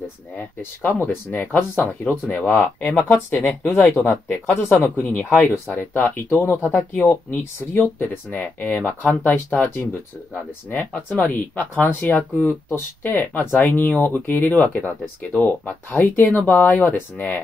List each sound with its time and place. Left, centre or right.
0.6 s speech: left
1.9 s speech: left
7.7 s speech: left; by 9.7 s centre
10.7 s speech: left